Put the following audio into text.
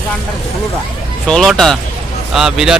16টা। বিরাট।